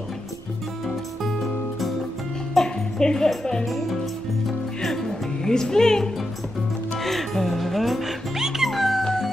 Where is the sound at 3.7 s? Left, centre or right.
Centre.